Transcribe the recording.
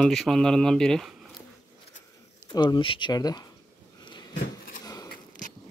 Düşmanlarından biri ölmüş içeride.